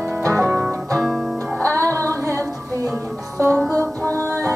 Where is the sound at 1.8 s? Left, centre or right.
Right.